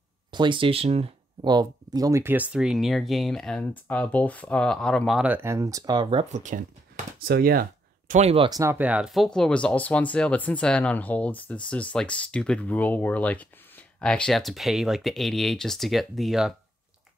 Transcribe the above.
PlayStation, well, the only PS3 Nier game, and both Automata and Replicant. So yeah, 20 bucks, not bad. Folklore was also on sale, but since I had on hold, this is like stupid rule where like I actually have to pay like the 88 just to get the